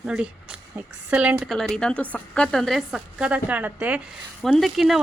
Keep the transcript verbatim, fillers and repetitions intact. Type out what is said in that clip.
ನೋಡಿ, excellent colour ಇದಂತೂ. ಸಖತ್ ಅಂದರೆ ಸಖತ್ತಾಗಿ ಕಾಣುತ್ತೆ. ಒಂದಕ್ಕಿಂತ.